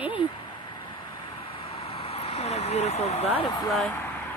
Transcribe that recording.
Hey, what a beautiful butterfly.